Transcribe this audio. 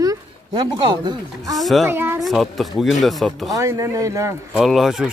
Ya bu kaldı. Sen sattık. Bugün de sattık. Aynen öyle. Allah'a çok.